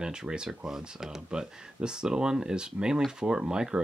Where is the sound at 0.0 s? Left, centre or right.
Centre.